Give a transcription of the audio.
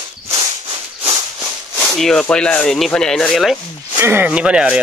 यो पहिला निफने होइन र यसलाई निफने।